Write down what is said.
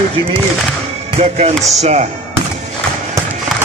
Людьми до конца.